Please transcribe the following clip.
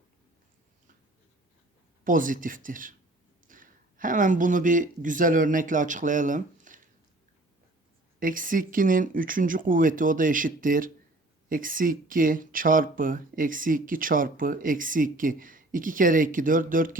Pozitiftir. Hemen bunu bir güzel örnekle açıklayalım. Eksi 2'nin 3. kuvveti, o da eşittir. Eksi 2 çarpı eksi 2 çarpı eksi 2. 2 kere 2 4, 4.